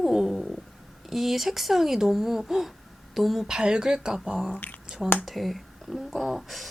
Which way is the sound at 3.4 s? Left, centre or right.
Centre.